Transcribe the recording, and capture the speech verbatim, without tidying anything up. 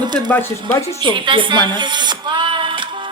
Ну ти бачиш, бачиш, що як в мене?